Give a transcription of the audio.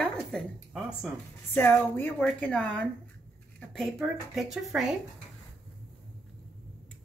Jonathan. Awesome. So we are working on a paper picture frame.